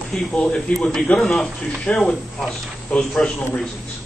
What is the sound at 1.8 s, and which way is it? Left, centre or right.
Speech, left.